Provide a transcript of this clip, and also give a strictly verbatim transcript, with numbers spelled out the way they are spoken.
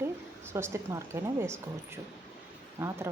స్వస్తిక్ mark అయినా వేసుకోవచ్చు. ఆ తర్వాత.